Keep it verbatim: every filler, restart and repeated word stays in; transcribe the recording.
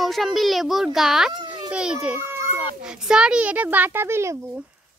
মৌসাম্বি লেবুর গাছ। তো এই যে, সরি, এটা বাতাবি লেবু।